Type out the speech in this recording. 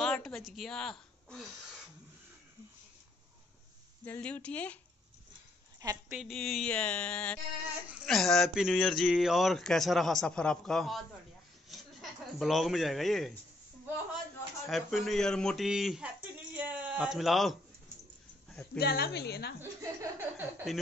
8 बज गया, जल्दी उठिए। Happy new year. Happy new year जी। और कैसा रहा सफर आपका? बहुत बढ़िया। ब्लॉग में जाएगा ये। बहुत बहुत। Happy new year मोटी। Happy new year. हाथ मिलाओ। हैप्पी गला मिलिए ना। हैप्पी।